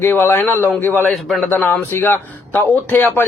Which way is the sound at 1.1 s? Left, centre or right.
Centre.